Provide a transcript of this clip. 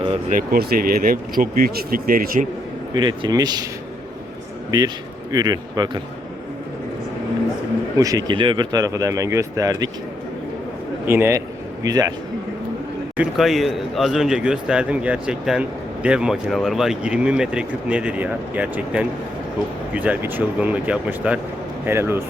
Rekor seviyede çok büyük çiftlikler için üretilmiş bir ürün. Bakın. Bu şekilde öbür tarafı da hemen gösterdik. Yine güzel. Türkay'ı az önce gösterdim. Gerçekten dev makineler var. 20 metreküp nedir ya? Gerçekten çok güzel bir çılgınlık yapmışlar. Helal olsun.